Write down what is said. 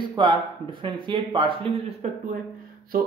Square, differentiate partially with respect to a. So